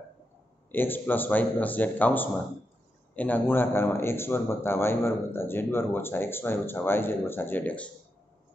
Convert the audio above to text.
X plus Y plus Z કૌંસમાં એના ગુણાકારમાં એક્સ વર્ગ વત્તા વાય વર્ગ વત્તા ઝેડ વર્ગ ઓછા એક્સ વાય ઓછા વાય ઝેડ ઓછા ઝેડ એક્સ.